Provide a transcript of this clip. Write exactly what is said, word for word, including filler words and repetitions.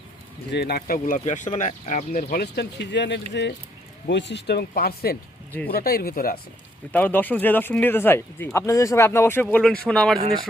যে নাকটা গোলাপি আসছে, মানে আপনার হলস্টাইন ফ্রিজিয়ানের যে বৈশিষ্ট্য এবং পার্সেন্ট জি, পুরোটাই এর ভিতরে আছে। তারপর দর্শক যে দর্শক নিতে চাই জি। আপনার জিনিস হবে, আপনি অবশ্যই বলবেন শোনা আমার জিনিস।